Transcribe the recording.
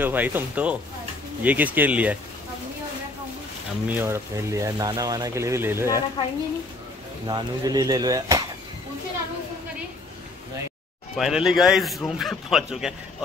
भाई तुम तो ये किसके लिए है? अम्मी और मैं खाऊंगी। अम्मी और अपने लिए है, नाना वाना के लिए भी ले लो यार। खाएंगे नहीं, नानू के लिए ले लो यार। Finally guys room पे पहुंच चुके हैं।